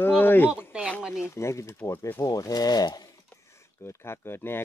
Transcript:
ย โม่บักแตงบัดนี้ เป็นหยังสิไปโพดไปโพแท้ เกิดคักเกิดแน่